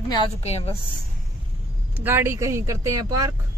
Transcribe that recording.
में आ चुके हैं, बस गाड़ी कहीं करते हैं पार्क।